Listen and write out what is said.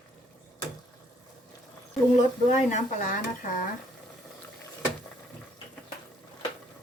ปรุงรสด้วยน้ำปลาร้านะคะ